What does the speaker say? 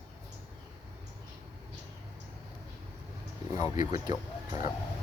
เงาผิวกระจกนะครับ